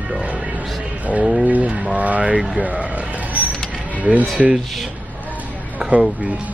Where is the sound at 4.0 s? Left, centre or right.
Right.